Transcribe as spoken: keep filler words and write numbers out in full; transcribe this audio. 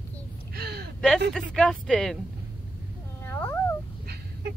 That's disgusting. No.